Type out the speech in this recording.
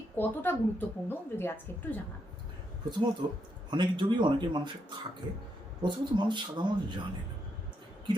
কতটা গুরুত্বপূর্ণ যদি আজকে একটু জানান। প্রথমত অনেক যোগই অনেকের মানুষের থাকে। প্রথমত মানুষ সাধারণত জানে না।